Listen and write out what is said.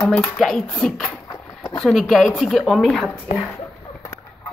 Oma ist geizig. So eine geizige Omi habt ihr.